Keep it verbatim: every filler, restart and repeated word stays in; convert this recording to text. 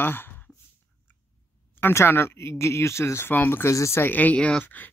Uh, I'm trying to get used to this phone because it's a A F.